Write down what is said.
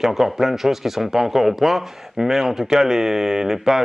Il y a encore plein de choses qui ne sont pas encore au point, mais en tout cas, les pages